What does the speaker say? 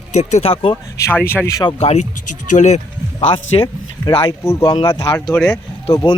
দেখতে থাকো, সারি সারি সব গাড়ি চলে আসছে রায়পুর গঙ্গার ধার ধরে। তো।